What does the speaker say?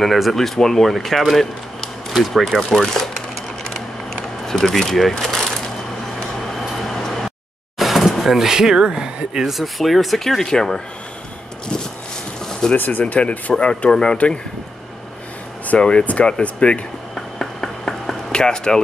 And there's at least one more in the cabinet. These breakout boards to the VGA. And here is a FLIR security camera. So this is intended for outdoor mounting. So it's got this big cast